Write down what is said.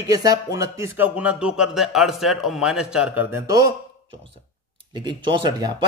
तरीके से आप 29 का गुना 2 कर दें 68 और -4 कर दें तो 64, लेकिन 64 यहां पर।